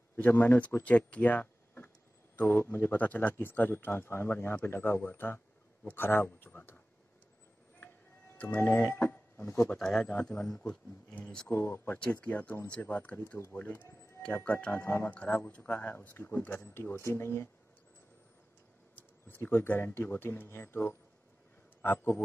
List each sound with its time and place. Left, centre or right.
0.1 s a man's voice: left
8.4 s speech: left
9.8 s a man's voice: centre
11.5 s speech: left
12.6 s a man's voice: centre
12.9 s a man's voice: left
14.8 s speech: left
15.0 s a man's voice: left
18.9 s speech: left